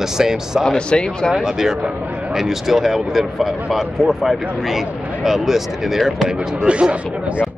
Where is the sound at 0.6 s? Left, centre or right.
Centre.